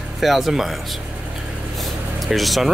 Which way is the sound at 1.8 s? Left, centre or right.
Centre.